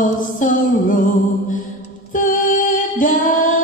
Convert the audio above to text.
Sorrow. The